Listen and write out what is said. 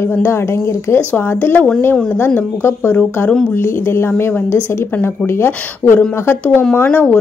வந்து அடங்கியிருக்கு. ஸோ அதில் ஒன்றே ஒன்று தான் இந்த முகப்பரு, கரும்புள்ளி இது எல்லாமே வந்து சரி பண்ணக்கூடிய ஒரு மகத்துவமான.